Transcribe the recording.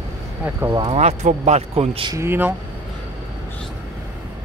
Ecco qua, un altro balconcino.